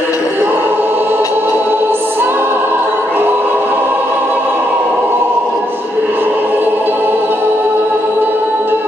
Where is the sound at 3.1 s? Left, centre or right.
Right.